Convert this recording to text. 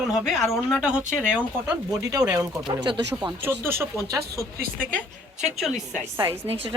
হবে। আর ওড়নাটা হচ্ছে রেয়ন কটন, বডিটাও রেয়ন কটন। 1450। 1450, 36 থেকে 46 size. Size. Next.